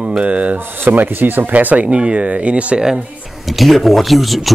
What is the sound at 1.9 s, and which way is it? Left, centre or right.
Speech, right.